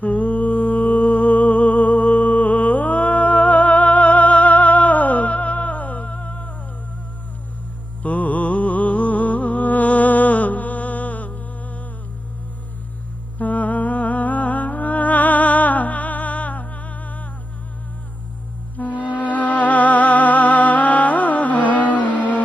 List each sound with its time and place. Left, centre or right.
0.0 s music: left
8.0 s music: left
13.4 s music: left
18.8 s music: left